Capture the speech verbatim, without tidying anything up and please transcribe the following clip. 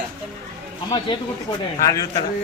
అమ్మ, చేతి గుర్తు కొట్టేయండి.